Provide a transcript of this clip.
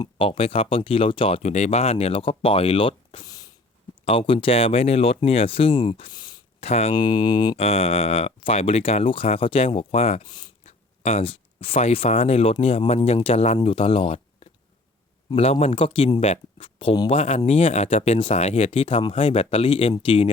ออกไหมครับ บางทีเราจอดอยู่ในบ้านเนี่ยเราก็ปล่อยรถ เอากุญแจไว้ในรถเนี่ยซึ่ง ทาง ฝ่ายบริการลูกค้าเขาแจ้งบอกว่า ไฟฟ้าในรถเนี่ยมันยังจะรันอยู่ตลอด แล้วมันก็กินแบต ผมว่าอันเนี้ยอาจจะเป็นสาเหตุที่ทำให้แบตเตอรี่ MG เนี่ย